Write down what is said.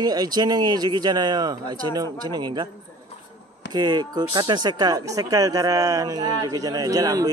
재능이 저기잖아요. 아, 재능인가? 그 같은 색깔 달하는 저기잖아요. 잘 안 보이.